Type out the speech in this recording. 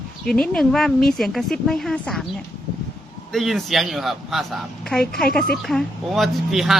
อยู่นิดนึงว่ามีเสียงกระซิบไหม53เนี่ย ได้ยินเสียงอยู่ครับ53 ใครใครกระซิบคะ ผมว่าปี